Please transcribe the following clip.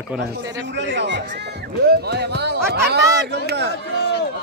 Konec.